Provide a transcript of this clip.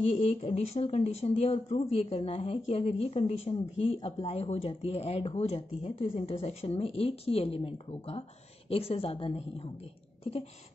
ये एक additional condition दिया और प्रूव ये करना है कि अगर ये कंडीशन भी अप्लाई हो जाती है, ऐड हो जाती है, तो इस इंटरसेक्शन में एक ही एलिमेंट होगा, एक से ज़्यादा नहीं होंगे, ठीक है।